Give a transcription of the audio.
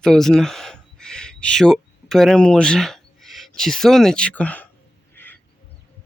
Хто зна, що переможе, чи сонечко,